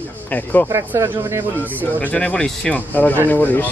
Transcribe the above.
Ecco. Prezzo ragionevolissimo. Ragionevolissimo. Ragionevolissimo.